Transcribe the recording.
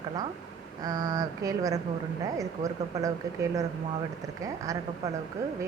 பார்க்கலாம். கேழ்வரகு உருண்டை. இதுக்கு 1 கப் அளவுக்கு கேழ்வரகு மாவு எடுத்திருக்கேன். அரை கப் அளவுக்கு.